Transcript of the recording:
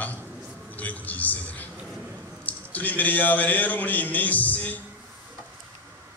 Uduhe kubyizera. Turi imbere yawe rero muri iyi minsi.